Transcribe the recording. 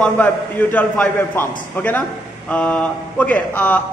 One web, you tell five web forms. ఓకేనా? Okay.